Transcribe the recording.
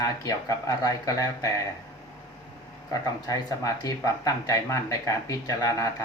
เกี่ยวกับอะไรก็แล้วแต่ ก็ต้องใช้สมาธิความตั้งใจมั่นในการพิจารณาธรรม